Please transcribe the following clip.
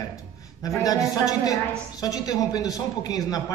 Na verdade, só te interrompendo só um pouquinho na parte.